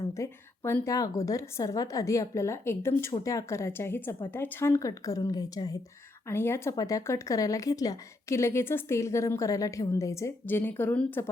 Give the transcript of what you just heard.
सांगते, पण त्या अगोदर सर्वात आधी आपल्याला एकदम छोट्या आकाराच्याही चपात्या छान कट करून घ्यायच्या आहेत. आणि या चपात्या कट करायला घेतल्या की लगेचच तेल गरम करायला ठेवून द्यायचे, जेणेकरून चपात्या.